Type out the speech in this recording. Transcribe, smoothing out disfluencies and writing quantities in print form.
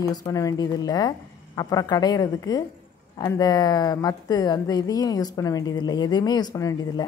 Use பண்ண வேண்டியதில்லை. அப்புறம் கடையிறதுக்கு அந்த மத்து அந்த இதையும் யூஸ் பண்ண வேண்டியதில்லை. எதுவுமே யூஸ் பண்ண வேண்டியதில்லை.